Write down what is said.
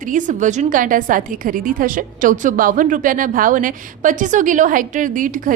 30 વજન કાંટા સાથે ખરીદી થશે. 1452 રૂપિયાના ભાવ અને 2500 કિલો હેક્ટર દીઠ.